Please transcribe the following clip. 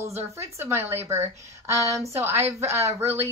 Or fruits of my labor. So I've really